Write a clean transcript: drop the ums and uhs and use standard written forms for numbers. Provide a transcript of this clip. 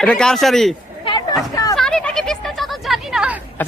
এটা কার শাড়ি? শাড়ি নাকি বিছনা চাদর জানি না।